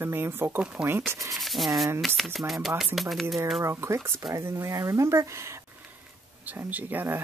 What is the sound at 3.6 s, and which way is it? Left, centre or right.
Speech, right.